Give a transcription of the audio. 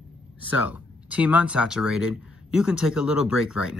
So, Team Unsaturated, you can take a little break right now.